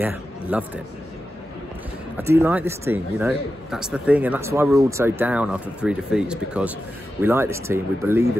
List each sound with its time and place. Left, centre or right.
0.0 s a man's voice: centre
2.1 s a man's voice: centre